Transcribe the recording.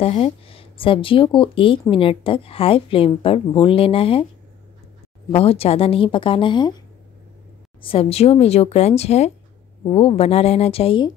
है। सब्जियों को 1 मिनट तक हाई फ्लेम पर भून लेना है, बहुत ज़्यादा नहीं पकाना है। सब्जियों में जो क्रंच है वो बना रहना चाहिए।